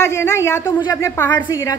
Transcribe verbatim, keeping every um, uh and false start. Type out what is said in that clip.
आज है ना, या तो मुझे अपने पहाड़ से गिरा।